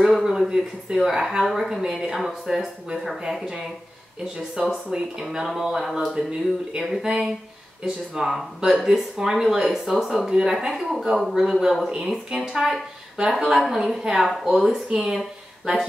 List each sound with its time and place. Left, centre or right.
0.1 s speech: centre